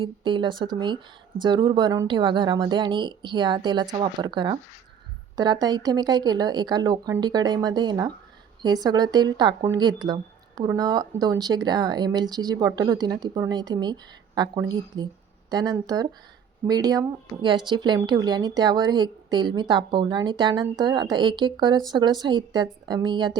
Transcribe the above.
तेल असं तुम्ही जरूर बनवून ठेवा घरामध्ये आणि ह्या तेलाचा वापर करा. तर आता इथे मी काय केलं, एका लोखंडी कढईमध्ये ना हे सगळं तेल टाकून घेतलं. पूर्ण 200 mlची जी बॉटल होती ना ती पूर्ण इथे मी टाकून घेतली. त्यानंतर मीडियम गॅसची फ्लेम ठेवली आणि त्यावर हे तेल मी तापवलं आणि त्यानंतर आता एक एक करत सगळं साहित्यात मी या.